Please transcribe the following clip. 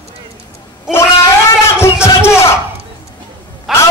Unaenda kumchagua.